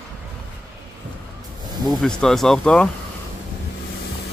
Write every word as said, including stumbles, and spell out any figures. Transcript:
Movistar ist auch da.